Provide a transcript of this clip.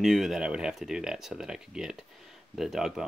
Knew that I would have to do that so that I could get the Dogbones.